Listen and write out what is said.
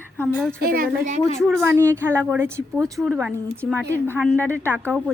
আমরাও ছোটোবেলায় প্রচুর বানিয়ে খেলা করেছি, প্রচুর বানিয়েছি। মাটির ভাণ্ডারে টাকাও।